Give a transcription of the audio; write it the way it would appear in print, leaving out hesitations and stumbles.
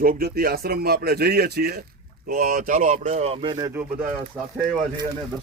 જોગજ્યોતિ આશ્રમમાં આપણે જઈએ છીએ. તો ચાલો આપણે, અમે ને જો બધા સાથે આવ્યા છીએ અને.